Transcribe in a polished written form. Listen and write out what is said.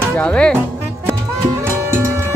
Ya ve.